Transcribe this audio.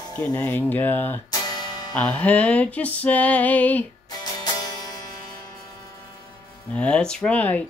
In anger, I heard you say. That's right.